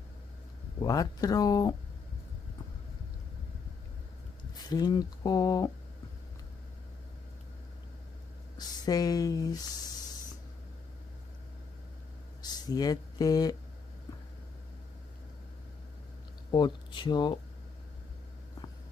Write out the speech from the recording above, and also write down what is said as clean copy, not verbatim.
4, 5, 6, 7, 8.